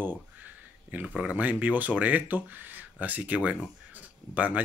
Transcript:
En los programas en vivo sobre esto. Así que bueno, van a